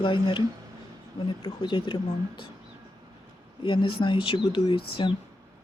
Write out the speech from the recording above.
Лайнери, вони проходять ремонт. Я не знаю, чи будуються.